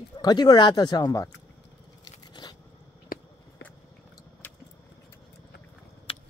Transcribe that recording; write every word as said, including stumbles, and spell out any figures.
कतिको रातो छ अम्बक।